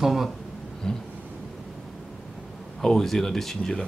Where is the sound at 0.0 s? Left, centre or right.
Centre.